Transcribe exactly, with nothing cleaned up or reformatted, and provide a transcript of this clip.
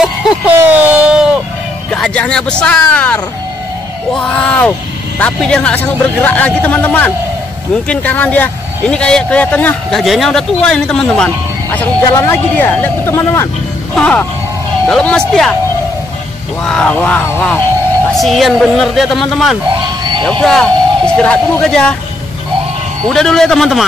Oh, gajahnya besar. Wow, tapi dia nggak sanggup bergerak lagi teman-teman. Mungkin karena dia ini kayak kelihatannya gajahnya udah tua ini teman-teman. Nggak sanggup jalan lagi dia. Lihat tuh teman-teman. Udah lemas dia. Wow, wow, wow. Kasihan bener dia teman-teman. Ya udah, istirahat dulu gajah. Udah dulu ya teman-teman.